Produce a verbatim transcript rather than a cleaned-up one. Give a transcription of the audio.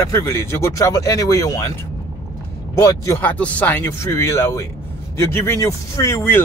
A privilege. You go travel anywhere you want, but you have to sign your free will away. You're giving your free will.